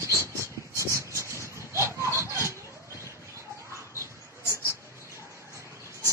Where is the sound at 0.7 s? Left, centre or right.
Right.